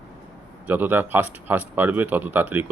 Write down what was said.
যতটা fast fast পারবে তত তাড়াতাড়ি।